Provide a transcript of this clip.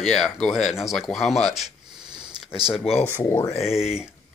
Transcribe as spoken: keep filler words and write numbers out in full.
Yeah, go ahead. And I was like, well, how much? They said, well, for a